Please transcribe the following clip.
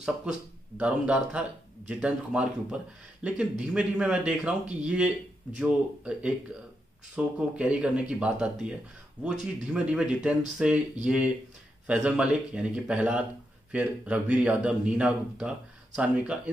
सब कुछ दारोमदार था जितेंद्र कुमार के ऊपर। लेकिन धीमे धीमे मैं देख रहा हूँ कि ये जो एक शो को कैरी करने की बात आती है, वो चीज़ धीमे धीमे जितेंद्र से ये फैज़ल मलिक यानी कि प्रहलाद, फिर रघुवीर यादव, नीना गुप्ता, सानविका, इन